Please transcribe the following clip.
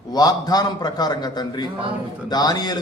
వాగ్దానం ప్రకారంగా తండ్రి, దానియేలు.